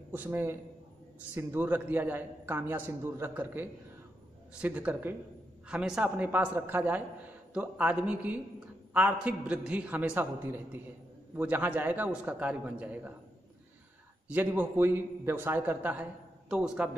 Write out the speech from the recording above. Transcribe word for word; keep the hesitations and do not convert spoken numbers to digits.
उसमें सिंदूर रख दिया जाए, कामिया सिंदूर रख करके सिद्ध करके हमेशा अपने पास रखा जाए तो आदमी की आर्थिक वृद्धि हमेशा होती रहती है। वो जहाँ जाएगा उसका कार्य बन जाएगा। यदि वह कोई व्यवसाय करता है तो उसका।